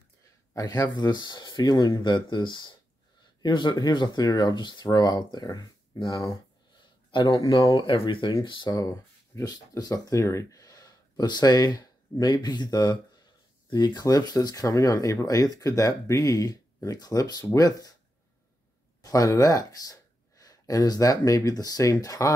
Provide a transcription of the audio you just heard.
I have this feeling that this, here's a theory I'll just throw out there. Now, I don't know everything, so just it's a theory. But say maybe the eclipse that's coming on April 8th, could that be an eclipse with Planet X? And is that maybe the same time?